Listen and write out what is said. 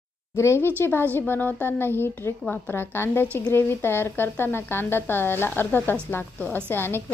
ग्रेव्हीची भाजी बनवताना ही ट्रिक वापरा. कांद्याची ग्रेव्ही तयार करताना कांदा तळायला अर्धा तास लागतो असे अनेक.